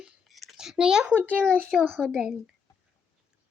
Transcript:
Ну, я хотіла сього, де він.